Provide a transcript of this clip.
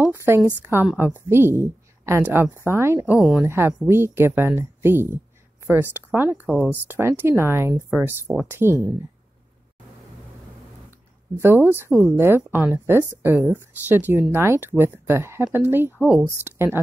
All things come of thee, and of thine own have we given thee. 1 Chronicles 29, verse 14. Those who live on this earth should unite with the heavenly host in a